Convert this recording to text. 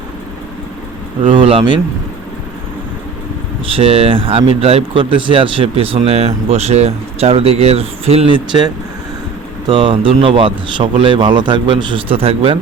রুহুল আমিন। সে আমি ড্রাইভ করতেছি আর সে পেছনে বসে চারিদিকের ফিল নিচ্ছে। তো ধন্যবাদ, সকলেই ভালো থাকবেন, সুস্থ থাকবেন।